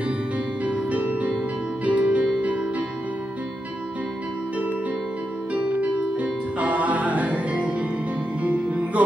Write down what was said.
Time.